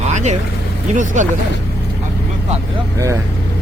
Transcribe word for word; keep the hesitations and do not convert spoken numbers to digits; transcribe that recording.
아니에요. 인원수가 안 돼서. 아, 그것도 안 돼요? 예.